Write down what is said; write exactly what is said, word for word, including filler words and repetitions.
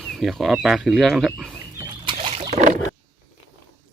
เดี๋ยวขอเอาปลาขึ้นเรือกันครับ